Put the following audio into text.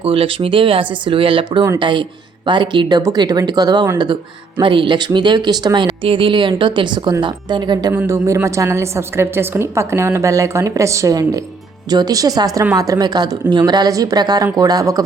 లక్ష్మీదేవి ఆశీస్సులు ఎల్లప్పుడూ ఉంటాయి. వారికి డబ్బుకు ఎటువంటి కొదవ ఉండదు. మరి లక్ష్మీదేవికి ఇష్టమైన తేదీలు ఏంటో తెలుసుకుందాం. దానికంటే ముందు మీరు మా ఛానల్ని సబ్స్క్రైబ్ చేసుకుని పక్కనే ఉన్న బెల్ ఐకాన్ని ప్రెస్ చేయండి. జ్యోతిష్య శాస్త్రం మాత్రమే కాదు, న్యూమరాలజీ ప్రకారం కూడా ఒక